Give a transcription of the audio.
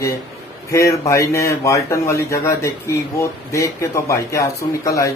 फिर भाई ने वाल्टन वाली जगह देखी, वो देख के तो भाई के आंसू निकल आए।